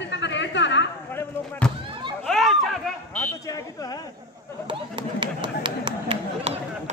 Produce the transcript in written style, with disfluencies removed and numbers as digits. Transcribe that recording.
Number 8 द्वारा। हाँ तो चेक ही तो है।